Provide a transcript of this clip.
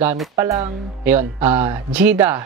Gamit pa lang. Ayun, Jida.